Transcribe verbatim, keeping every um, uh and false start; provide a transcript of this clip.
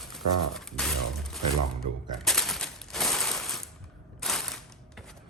ก็เดี๋ยวไปลองดูกัน